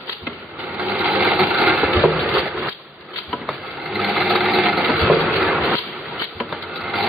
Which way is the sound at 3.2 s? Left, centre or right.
Centre.